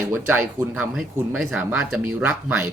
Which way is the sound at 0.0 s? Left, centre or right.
Centre.